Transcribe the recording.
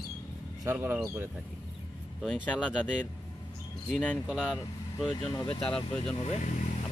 সরবরাহ করে থাকি। তো ইনশাআল্লাহ যাদের G9 কলার প্রয়োজন হবে, চারার প্রয়োজন হবে,